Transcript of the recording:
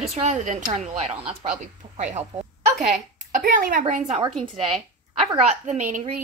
Just realized I didn't turn the light on. That's probably quite helpful. Okay, apparently my brain's not working today. I forgot the main ingredient.